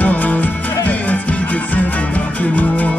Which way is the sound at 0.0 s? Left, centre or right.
Left.